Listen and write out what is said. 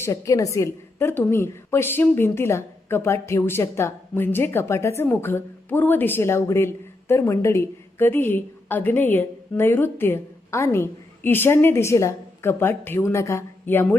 शक्य नसेल तर तुम्ही पश्चिम भिंतीला कपाट ठेवू शकता, म्हणजे कपाटाचं मुख पूर्व दिशेला उघडेल. तर मंडळी, कधीही आग्नेय, नैऋत्य आणि ईशान्य दिशेला कपाट ठेवू नका. यामुळे